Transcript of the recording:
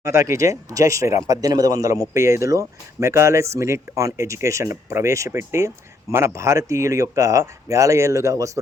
మాతాకి జై, జై Sriram. 1835లో Macaulay's minute on education ప్రవేశపెట్టి మన భారతీయుల యొక్క వేల ఏళ్ళుగా వస్తున్న.